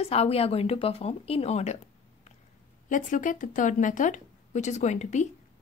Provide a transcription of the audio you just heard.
This is how we are going to perform inorder. Let's look at the third method, which is going to be